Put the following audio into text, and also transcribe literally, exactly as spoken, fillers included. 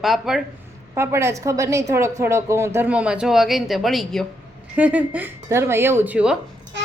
પાપડ પાપડ આજ ખબર નહીં, થોડોક થોડોક હું ધર્મમાં જોવા ગઈ ને તે બળી ગયો. ધર્મ એવું થયું હો.